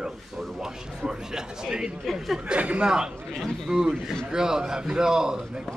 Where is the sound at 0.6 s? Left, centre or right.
Centre.